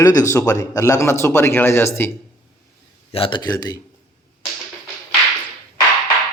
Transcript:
खेळली होती का सुपारी? लग्नात सुपारी खेळायची असती. हे आता खेळते.